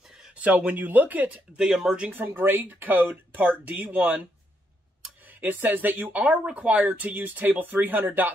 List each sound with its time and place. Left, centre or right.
0.3 s speech: right
1.6 s speech: centre
2.1 s speech: right
5.2 s speech: right